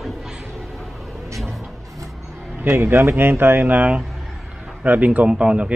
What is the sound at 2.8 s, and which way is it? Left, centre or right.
A man's voice, right.